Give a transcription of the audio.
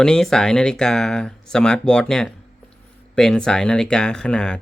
ตัวนี้สายนาฬิกาสมาร์ทวอทเนี่ย เป็นสายนาฬิกาขนาด